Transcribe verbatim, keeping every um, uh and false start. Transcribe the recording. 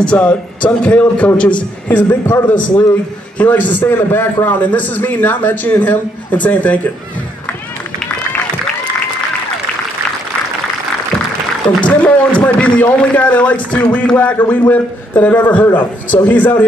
Uh, son Caleb coaches. He's a big part of this league. He likes to stay in the background, and this is me not mentioning him and saying thank you. And Tim Owens might be the only guy that likes to weed whack or weed whip that I've ever heard of. So he's out here.